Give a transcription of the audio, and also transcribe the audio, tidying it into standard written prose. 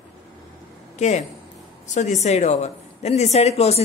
Okay, so this side over. Then this side closing.